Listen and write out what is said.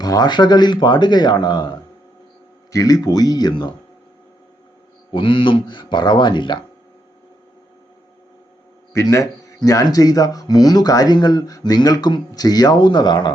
ഭാഷകളിൽ പാടുകയാണ് കിളി പോയി എന്ന്. ഒന്നും പറവാനില്ല. പിന്നെ ഞാൻ ചെയ്ത 3 കാര്യങ്ങൾ നിങ്ങൾക്കും ചെയ്യാവുന്നതാണ്.